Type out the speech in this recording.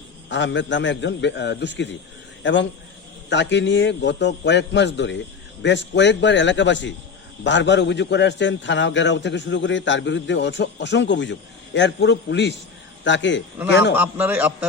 আহমেদ নামে একজন দুষ্কৃতী, এবং তাকে নিয়ে গত কয়েক মাস ধরে বেশ কয়েকবার এলাকাবাসী বারবার অভিযোগ করে আসছেন, থানা ঘেরাও থেকে শুরু করে তার বিরুদ্ধে অসংখ্য অভিযোগ। এরপরও পুলিশ তাকে কেন আপনারা।